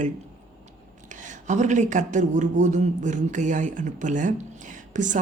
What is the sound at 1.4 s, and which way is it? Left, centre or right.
Speech, right.